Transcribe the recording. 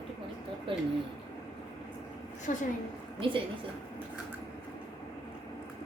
একটু তরকারি নেই। শসা নেই। নিচে নিচে।